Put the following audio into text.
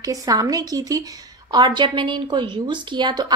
के सामने की थी और जब मैंने इनको यूज़ किया तो।